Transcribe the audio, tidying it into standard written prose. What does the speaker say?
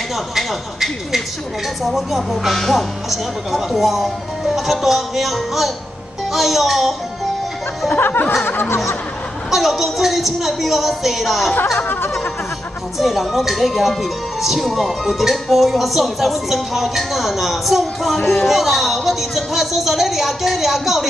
怎？按怎？你的手嘛佮查某囝无仝款。啊，啥无仝款？较大哦。啊，较大，嘿啊，哎，哎哟，哎哟，公主你手内比我较细啦。读册人拢伫咧举笔，手吼有伫咧保养。啊，所毋知阮庄跤囡仔呐。庄跤囡仔。嘿啦，我伫庄跤所在咧掠鸡掠狗。